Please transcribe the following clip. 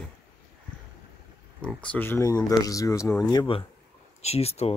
К сожалению, даже звездного неба чистого.